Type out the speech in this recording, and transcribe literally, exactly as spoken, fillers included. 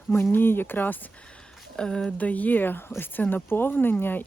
Мені якраз е, дає ось це наповнення.